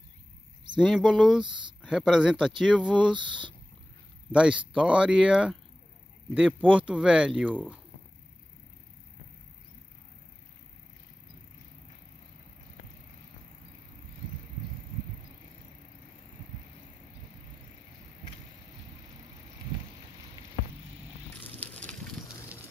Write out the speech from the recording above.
Símbolos representativos da história de Porto Velho.